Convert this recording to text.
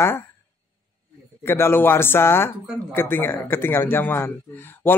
Kedaluwarsa, ketinggalan zaman.